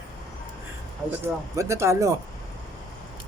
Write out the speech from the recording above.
Ayos lang. Ba't natalo?